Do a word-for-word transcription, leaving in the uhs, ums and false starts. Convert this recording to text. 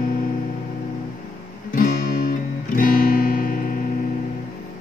(no speech)